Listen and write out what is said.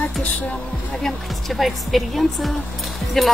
Și avem câte ceva experiență de la